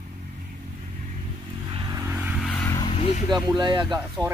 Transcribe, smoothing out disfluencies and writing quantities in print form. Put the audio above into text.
Ini sudah mulai agak sore.